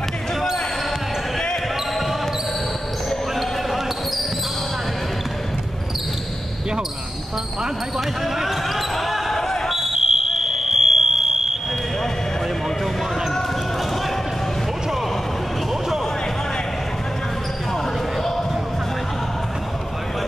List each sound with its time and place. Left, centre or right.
3.1 s basketball bounce: centre
8.4 s basketball bounce: centre
9.3 s basketball bounce: centre
9.7 s basketball bounce: centre
9.9 s fire alarm: centre